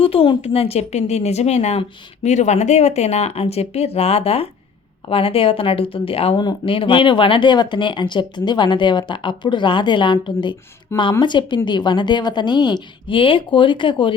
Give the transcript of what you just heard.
తిరుగుతూ ఉంటుందని చెప్పింది నిజమేనా? మీరు వనదేవతేనా అని చెప్పి రాధ వనదేవతను అడుగుతుంది. అవును, నేను వనదేవతనే అని చెప్తుంది వనదేవత. అప్పుడు రాధ ఎలా అంటుంది, మా అమ్మ చెప్పింది వనదేవతని ఏ కోరిక.